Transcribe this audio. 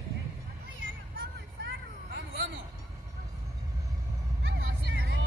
Vamos, vamos.